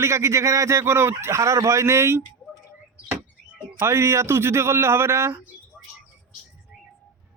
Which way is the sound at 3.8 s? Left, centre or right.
Right.